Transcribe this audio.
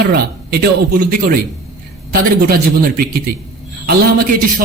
এটা উপলব্ধি করে তাদের গোটা জীবনের প্রেক্ষিতে। আল্লাহ আমাকে এটি।